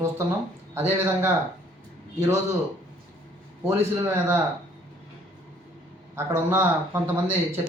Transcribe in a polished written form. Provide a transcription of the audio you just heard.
చూస్తున్నాం. అదేవిధంగా ఈరోజు పోలీసుల మీద అక్కడ ఉన్న కొంతమంది.